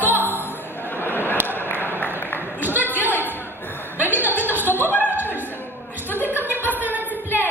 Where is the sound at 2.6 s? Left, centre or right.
Right.